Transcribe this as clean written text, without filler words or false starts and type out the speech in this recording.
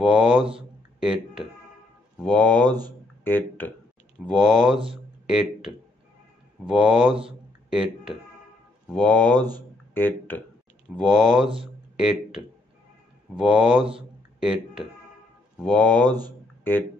Was it, was it, was it, was it, was it, was it, was it, was it.